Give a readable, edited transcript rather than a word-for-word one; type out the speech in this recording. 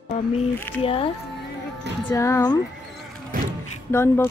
আমি এতিয়া যাম ডন।